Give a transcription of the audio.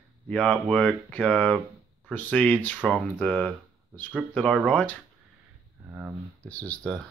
The artwork proceeds from the script that I write. This is the